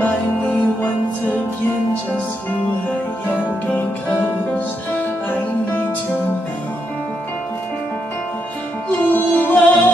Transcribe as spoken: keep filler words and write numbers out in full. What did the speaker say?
Remind me once again just who I am, because I need to know. Ooh,